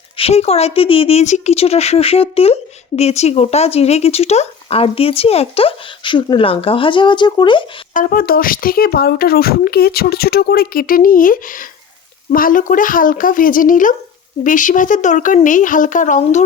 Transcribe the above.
সেই কড়াইতে দিয়ে দিয়েছি কিছুটা সর্ষের তেল, দিয়েছি গোটা জিরে কিছুটা, আর দিয়েছি একটা শুকনো লঙ্কা ভাজা ভাজা করে। তারপর 10 থেকে 12টা রসুনকে ছোট ছোট করে কেটে নিয়ে ভালো করে হালকা ভেজে নিলাম। বেশি ভাজার দরকার নেই, হালকা রং।